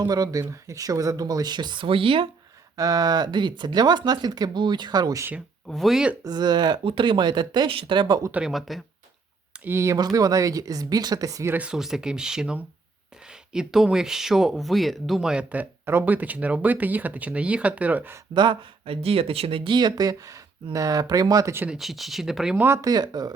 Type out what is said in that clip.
Номер один. Якщо ви задумали щось своє, дивіться, для вас наслідки будуть хороші. Ви утримаєте те, що треба утримати. І, можливо, навіть збільшите свій ресурс якимсь чином. І тому, якщо ви думаєте, робити чи не робити, їхати чи не їхати, да, діяти чи не діяти, приймати чи не приймати.